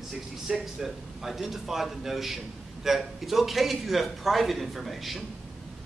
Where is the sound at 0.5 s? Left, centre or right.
Centre.